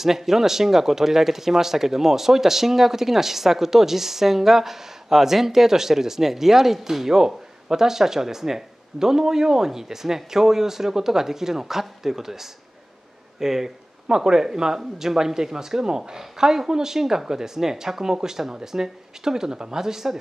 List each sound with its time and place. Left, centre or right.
0.0 s speech: centre